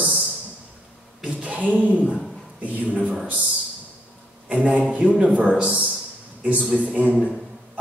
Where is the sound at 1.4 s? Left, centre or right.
Right.